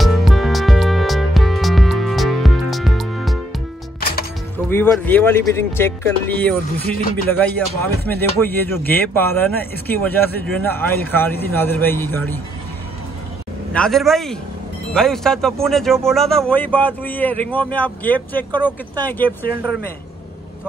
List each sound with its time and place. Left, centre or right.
0.0 s music: centre
4.0 s music: left
4.6 s speech: centre
13.7 s speech: centre
18.5 s speech: centre
19.0 s speech: centre